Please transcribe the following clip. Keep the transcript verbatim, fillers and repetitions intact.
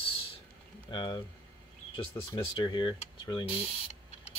Uh, just this mister here. It's really neat.